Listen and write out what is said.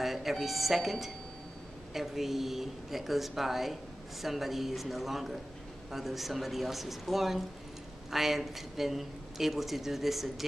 Every second, that goes by, somebody is no longer, although somebody else is born. I have been able to do this a day.